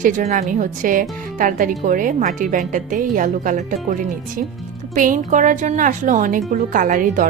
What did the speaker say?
সেজন্য আমি হচ্ছে তাড়াতাড়ি করে মাটির ব্যাংকটাতে ইয়েলো কালারটা করে নিচ্ছি। তো পেইন্ট করার জন্য আসলে অনেকগুলো কালারই দরকার।